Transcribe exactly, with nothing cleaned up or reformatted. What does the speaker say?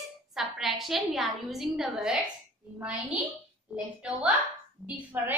Subtraction, we are using the words remaining, leftover, difference.